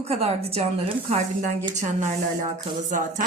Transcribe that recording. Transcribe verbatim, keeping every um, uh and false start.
Bu kadardı canlarım. Kalbinden geçenlerle alakalı zaten.